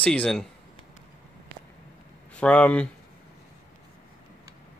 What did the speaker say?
Season from.